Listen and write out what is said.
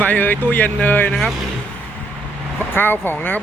ฟเอ่ยตู้เย็นเอ่ยนะครับ ข้าวของนะครับ